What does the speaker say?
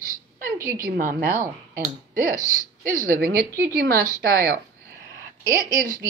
I'm Gigi Maumelle, and this is Living It Gigi Ma Style. It is the